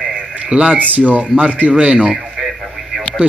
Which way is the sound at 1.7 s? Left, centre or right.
Right.